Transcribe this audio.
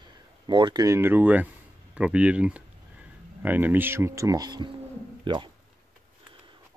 Morgen in Ruhe probieren, eine Mischung zu machen. Ja.